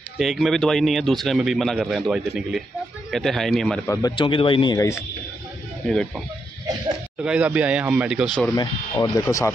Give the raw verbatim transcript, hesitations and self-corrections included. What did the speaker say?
एक में भी दवाई नहीं है, दूसरे में भी मना कर रहे हैं दवाई देने के लिए, कहते हैं है ही नहीं हमारे पास, बच्चों की दवाई नहीं है गाइस। ये देखो। तो गाइस अभी आए हैं हम मेडिकल स्टोर में और देखो साथ।